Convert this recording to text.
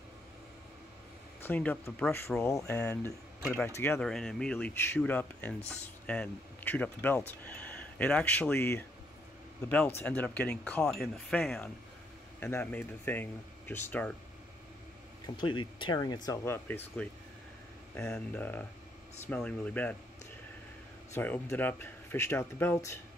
Cleaned up the brushroll and put it back together, and immediately chewed up and chewed up the belt. It actually, the belt ended up getting caught in the fan, and that made the thing just start completely tearing itself up, basically, and smelling really bad. So I opened it up, fished out the belt.